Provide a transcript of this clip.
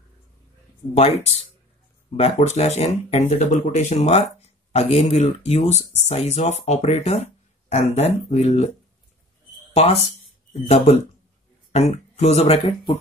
bytes backward slash n, end the double quotation mark. Again we'll use sizeof operator and then we'll pass double and close the bracket, put